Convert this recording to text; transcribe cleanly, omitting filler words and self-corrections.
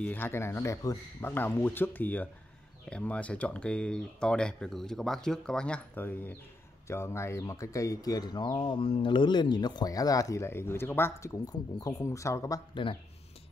Hai cây này nó đẹp hơn. Bác nào mua trước thì em sẽ chọn cây to đẹp để gửi cho các bác trước các bác nhá. Rồi chờ ngày mà cái cây kia thì nó lớn lên nhìn nó khỏe ra thì lại gửi cho các bác, chứ cũng không sao các bác. Đây này.